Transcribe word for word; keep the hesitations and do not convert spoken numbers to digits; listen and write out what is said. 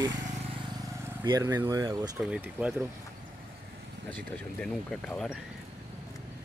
Viernes nueve de agosto veinticuatro, una situación de nunca acabar.